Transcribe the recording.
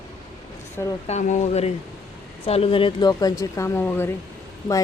सर्व कामं वगैरे चालू झालेत, लोकांचे कामं वगैरे. बाय.